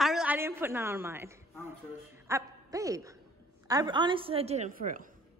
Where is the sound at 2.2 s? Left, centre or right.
Centre.